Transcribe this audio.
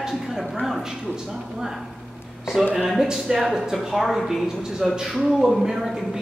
Actually kind of brownish too, it's not black. So, and I mixed that with Tepari beans, which is a true American